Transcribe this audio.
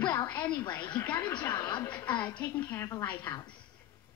Well, anyway, he got a job taking care of a lighthouse.